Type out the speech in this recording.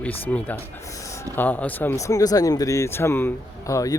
있습니다. 참 선교사님들이 참.